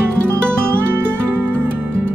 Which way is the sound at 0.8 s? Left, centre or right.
Right.